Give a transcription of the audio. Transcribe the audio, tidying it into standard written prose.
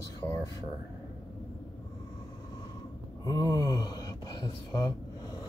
Car for past 5.